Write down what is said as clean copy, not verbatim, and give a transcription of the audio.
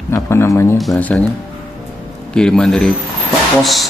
Apa namanya bahasanya? Kiriman dari Pak Pos.